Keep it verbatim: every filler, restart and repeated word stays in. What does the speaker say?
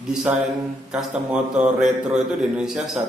Desain custom motor retro itu di Indonesia saat